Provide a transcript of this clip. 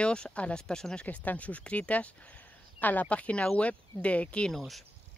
A las personas que están suscritas a la página web de Equinos.